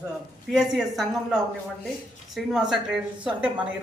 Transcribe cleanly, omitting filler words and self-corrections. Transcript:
PSCS సంఘంలో అవనివ్వండి, Srinivasa traders అంటే మన.